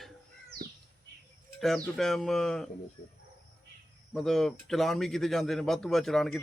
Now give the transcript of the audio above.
Time to time مطلب چالان وی کیتے جاندے نیں، ودھ توں ودھ چالان کیتے۔